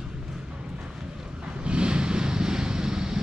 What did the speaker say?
(no speech)